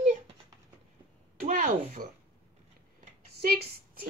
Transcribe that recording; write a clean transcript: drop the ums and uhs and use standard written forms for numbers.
12, 16.